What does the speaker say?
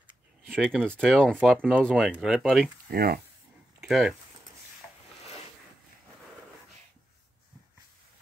Shaking his tail and flapping those wings, right, buddy? Yeah. Okay.